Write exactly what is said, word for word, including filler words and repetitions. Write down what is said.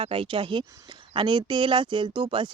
टाकायची आहे. आणि तेल असेल, तूप असेल.